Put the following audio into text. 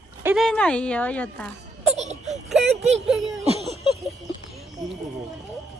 入れないよ、ヨタ。